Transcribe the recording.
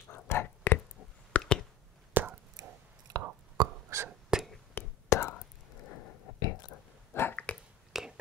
Elec guitar, acoustic guitar, elec.